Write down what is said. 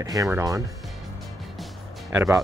Hammered on at about